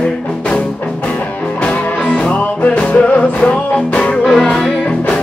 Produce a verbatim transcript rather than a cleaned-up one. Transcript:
Something just don't feel right.